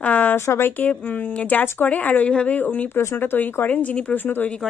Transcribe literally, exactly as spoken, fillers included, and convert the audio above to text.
সবাইকে জাজ করে, আর ওইভাবেই উনি প্রশ্নটা তৈরি করেন, যিনি প্রশ্ন তৈরি করেন।